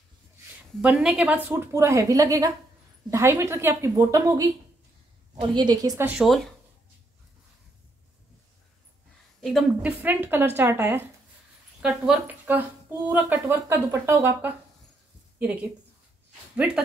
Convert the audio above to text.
बनने के बाद सूट पूरा हैवी लगेगा। 2.5 मीटर की आपकी बॉटम होगी। और ये देखिए इसका शॉल, एकदम different colour chart आया है। कटवर्क का, पूरा कटवर्क का दुपट्टा होगा आपका। ये देखिए विड्थ।